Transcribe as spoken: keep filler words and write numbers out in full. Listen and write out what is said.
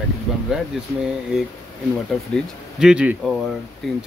Package बन रहा है जिसमें एक इन्वर्टर फ्रिज जी जी और तीन।